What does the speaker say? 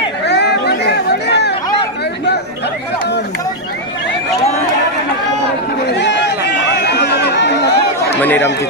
मनीराम की।